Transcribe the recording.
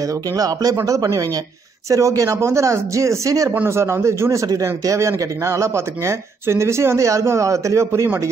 ஓகேங்களா? அப்ளை பண்ணுறது பண்ணி வைங்க. சரி, ஓகே. நான் இப்போ வந்து நான் சீனியர் பண்ணும் சார், நான் வந்து ஜூனியர் சர்டிஃபிகேட் எனக்கு தேவையான்னு கேட்டிங்கன்னா நல்லா பார்த்துக்குங்க. ஸோ இந்த விஷயம் வந்து யாருக்கும் தெளிவாக புரிய மாட்டேங்குது.